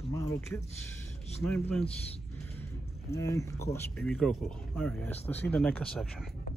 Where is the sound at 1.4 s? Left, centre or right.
Centre.